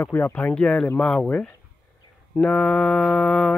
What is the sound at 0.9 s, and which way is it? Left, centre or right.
Mantra, centre.